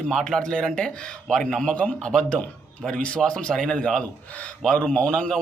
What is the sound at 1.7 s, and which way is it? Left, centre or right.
A man's voice, left.